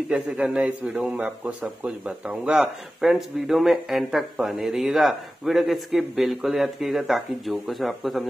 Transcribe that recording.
कैसे करना है इस वीडियो में मैं आपको सब कुछ बताऊंगा। फ्रेंड्स, वीडियो में एंड तक बने रहिएगा, वीडियो के स्किप बिल्कुल याद कीजिएगा ताकि जो कुछ मैं आपको समझ।